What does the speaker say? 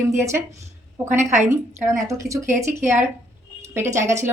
দিয়েছে, ওখানে খাইনি, কারণ এত কিছু খেয়েছি, খেয়ে আর পেটে জায়গা ছিল।